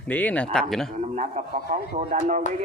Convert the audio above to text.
นี่นะตักอยู่นะ น้ำหนักกับประคองโตดันออกเร